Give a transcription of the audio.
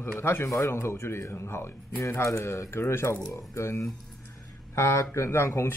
盒，它选保丽龙盒，我觉得也很好，因为它的隔热效果跟它跟让空气。